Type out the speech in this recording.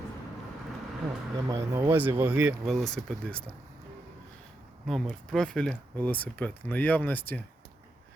Ну, я маю на увазі ваги велосипедиста. Номер в профілі, велосипед в наявності.